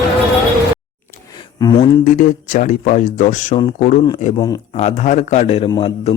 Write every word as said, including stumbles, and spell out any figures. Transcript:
মন্দিরের চারিপাশ দর্শন করুন এবং আধার কার্ডের মাধ্যমে।